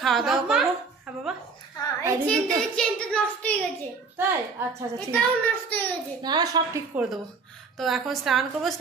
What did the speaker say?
খাওয়া দাওয়া করবো। হ্যাঁ বাবা, এই চেনটা নষ্ট হয়ে গেছে। তাই? আচ্ছা আচ্ছা, ঠিক আছে, এটাও নষ্ট হয়ে গেছে। না সব ঠিক করে দেবো। তো এখন স্নান করবো।